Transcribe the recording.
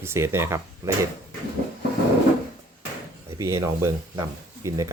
พิเศษแน่ครับ เลยเฮ็ดให้พี่ให้น้องเบิ่งนำกินด้วยกัน